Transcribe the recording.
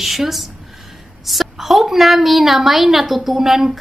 So, hope namin na may natutunan.